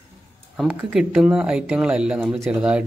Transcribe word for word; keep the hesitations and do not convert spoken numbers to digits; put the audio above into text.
നമുക്ക് കിട്ടുന്ന ഐറ്റങ്ങളെല്ലാം നമ്മൾ ചെറുതായിട്ട്.